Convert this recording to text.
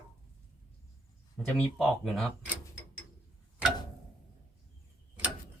มันจะมีปอกอยู่นะครับ